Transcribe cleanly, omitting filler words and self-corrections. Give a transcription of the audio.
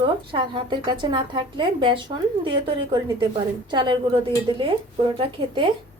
হাতের কাছে না থাকলে বেসন দিয়ে তৈরি করে নিতে পারেন। চালের গুঁড়ো দিয়ে দিলে গুঁড়োটা খেতে